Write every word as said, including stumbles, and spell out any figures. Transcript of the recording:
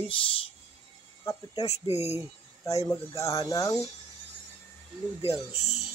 Happy Thursday! Tayo mag-agahan ng noodles.